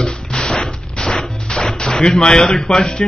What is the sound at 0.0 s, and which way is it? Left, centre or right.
Fusillade, centre.